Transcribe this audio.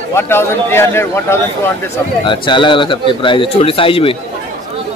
1300, 1200 सब। अच्छा, अलग अलग सबके प्राइस है छोटे साइज में।